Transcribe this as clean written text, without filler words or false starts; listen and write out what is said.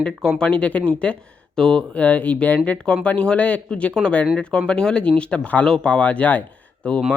Company দেখে নিতে। তো এই ব্র্যান্ডেড কোম্পানি হলে একটু যে কোনো ব্র্যান্ডেড কোম্পানি হলে জিনিসটা ভালো পাওয়া যায়। তো।